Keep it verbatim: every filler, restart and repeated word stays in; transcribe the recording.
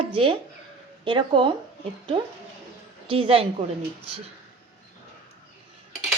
যে এরকম একটু ডিজাইন করে নিচ্ছি।